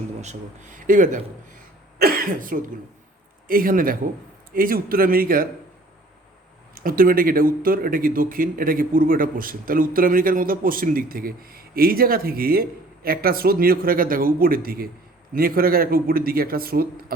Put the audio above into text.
মহাসাগর। এইবার দেখো স্রোতগুলো, এইখানে দেখো, এই যে উত্তর আমেরিকার, উত্তর আমেরিকা এটা উত্তর, এটা কি দক্ষিণ, এটা কি পূর্ব, এটা পশ্চিম। তাহলে উত্তর আমেরিকার মধ্যে পশ্চিম দিক থেকে এই জায়গা থেকে একটা স্রোত নিরক্ষরেখার দেখো উপরের দিকে, নিরক্ষরেখার একটা উপরের দিকে একটা স্রোত।